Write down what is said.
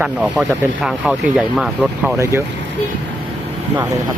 กั้นออกก็จะเป็นทางเข้าที่ใหญ่มากรถเข้าได้เยอะ มากเลยนะครับ